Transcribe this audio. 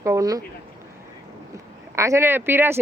પવનનું. આ છે ને પીરાસી.